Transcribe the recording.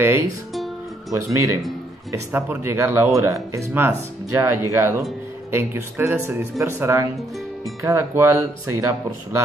¿Creéis? Pues miren, está por llegar la hora, es más, ya ha llegado, en que ustedes se dispersarán y cada cual se irá por su lado.